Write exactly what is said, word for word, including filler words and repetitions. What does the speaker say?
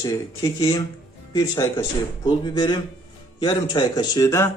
Kekiğim, bir çay kaşığı pul biberim, yarım çay kaşığı da.